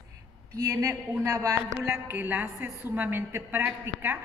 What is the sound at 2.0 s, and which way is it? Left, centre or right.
A woman's voice, right.